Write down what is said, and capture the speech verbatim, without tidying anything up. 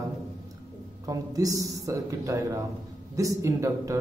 From this circuit diagram, this inductor.